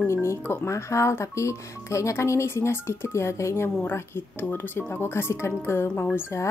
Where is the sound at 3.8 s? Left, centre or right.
Left.